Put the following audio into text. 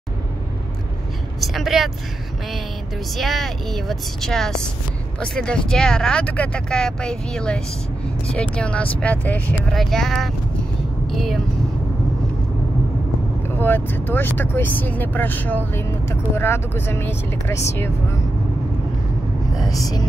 Всем привет, мои друзья! И вот сейчас после дождя радуга такая появилась. Сегодня у нас 5 февраля. И вот дождь такой сильный прошел, и мы такую радугу заметили красивую. Да, сильно.